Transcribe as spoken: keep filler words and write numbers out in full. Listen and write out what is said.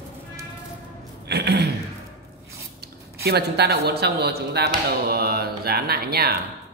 Khi mà chúng ta đã uốn xong rồi, chúng ta bắt đầu dán lại nhá.